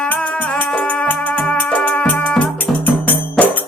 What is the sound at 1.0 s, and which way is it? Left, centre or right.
Music, left.